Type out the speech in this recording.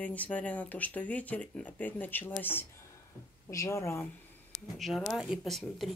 Несмотря на то, что ветер, опять началась жара. Жара, и посмотрите.